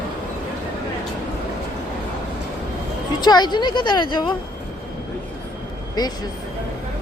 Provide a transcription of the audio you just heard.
Şu çaycı ne kadar acaba? 500.